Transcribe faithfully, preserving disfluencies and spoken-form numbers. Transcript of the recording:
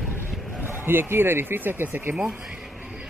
Y aquí el edificio que se quemó.